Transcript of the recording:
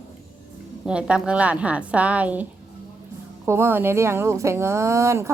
ใหญ่ตามกลางลาดหาดทราย คู่มื้อนี้เลี้ยงลูกใส่เงิน